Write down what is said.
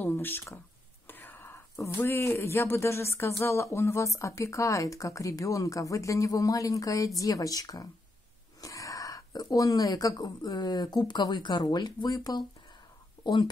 Солнышко. Вы, я бы даже сказала, он вас опекает как ребенка. Вы для него маленькая девочка. Он как кубковый король выпал. Он